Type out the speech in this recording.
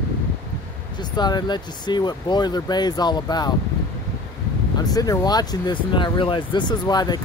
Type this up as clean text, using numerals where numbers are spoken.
Just thought I'd let you see what Boiler Bay is all about. I'm sitting here watching this and then I realized this is why they